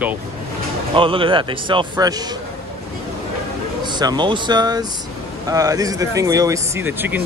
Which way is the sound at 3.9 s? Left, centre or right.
Centre.